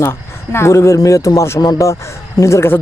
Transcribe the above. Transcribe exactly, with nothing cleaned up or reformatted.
না। না। গরিবের মেয়ে তো মান সম্মানটা নিজের কাছে।